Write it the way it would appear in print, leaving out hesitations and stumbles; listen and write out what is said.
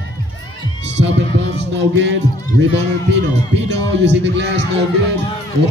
Stop and pops, no good. Rebound on Pino. Pino using the glass, no good.